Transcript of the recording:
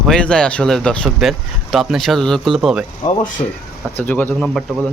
হয়ে যায় আসলে দর্শকদের, তো আপনার সাথে যোগাযোগ করলে পাবে? অবশ্যই। আচ্ছা, যোগাযোগ নাম্বারটা বলেন।